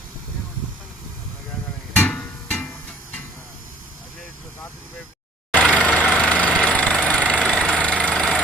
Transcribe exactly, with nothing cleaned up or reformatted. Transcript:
अपना क्या करेंगे? हाँ, अजय इसको सात रुपये।